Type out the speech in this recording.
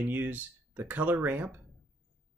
Use the color ramp.